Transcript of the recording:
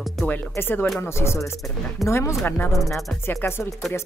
Duelo. Ese duelo nos hizo despertar. No hemos ganado nada, si acaso victorias.